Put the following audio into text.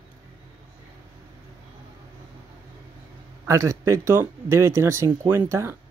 Al respecto, debe tenerse en cuenta